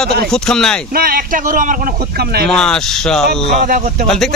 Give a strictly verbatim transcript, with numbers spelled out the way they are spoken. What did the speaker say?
তো কোনো খুদখাম নাই? না, একটা গরু আমার কোনো খুদখাম নাই ভাই। মাশাআল্লাহ। খাওয়া দাওয়া করতে তাহলে দেখতে।